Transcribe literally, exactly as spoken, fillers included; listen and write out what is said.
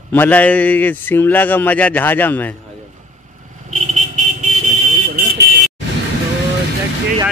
मतलब ये शिमला का मज़ा झाझा में। तो देखिए।